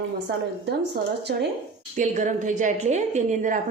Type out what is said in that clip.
મસાલો એકદમ સરસ ચડે. તેલ ગરમ થઈ જાય એટલે તેની અંદર આપણે